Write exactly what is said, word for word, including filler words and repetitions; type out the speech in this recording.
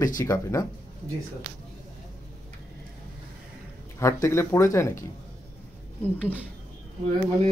বেশি কাঁপে না? জি স্যার। হাঁটতে গেলে পড়ে যায় নাকি? মানে।